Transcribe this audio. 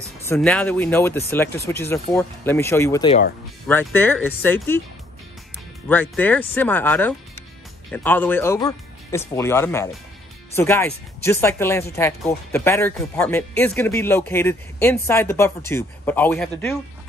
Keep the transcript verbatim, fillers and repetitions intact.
So now that we know what the selector switches are for, let me show you what they are. Right there is safety. Right there, semi-auto. And all the way over is fully automatic. So guys, just like the Lancer Tactical, the battery compartment is gonna be located inside the buffer tube, but all we have to do